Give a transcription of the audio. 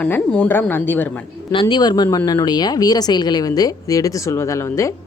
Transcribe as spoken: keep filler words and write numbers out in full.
மன்னன் மூன்றாம் நந்திவர்மன். நந்திவர்மன் மன்னனுடைய வீர செயல்களை வந்து இது எடுத்து சொல்வதால் வந்து.